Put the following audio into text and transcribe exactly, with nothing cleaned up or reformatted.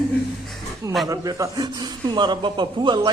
મારા બેટા, મારા બાપા ફુવા.